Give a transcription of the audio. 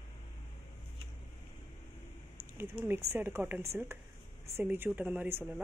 இதுவும் mixed cotton silk, semi jute அந்த மாதிரி சொல்லலாம்.